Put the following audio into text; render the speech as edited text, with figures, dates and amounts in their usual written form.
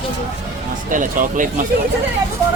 മസ്കല്ല, chocolate Musca.